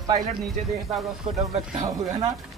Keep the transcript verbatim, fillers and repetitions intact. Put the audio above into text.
Pilot नीचे देखता होगा, उसको डर लगता होगा ना।